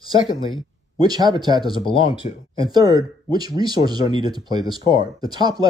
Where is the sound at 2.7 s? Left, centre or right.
Centre.